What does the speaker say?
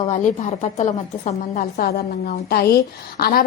భార్యాభర్తల మధ్య సంబంధాలు సాధారణంగా ఉంటాయి.